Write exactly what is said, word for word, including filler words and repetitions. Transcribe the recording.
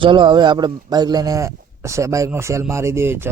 ચલો, હવે આપણે બાઇક લઈને બાઇકનો સેલ મારી દઈએ.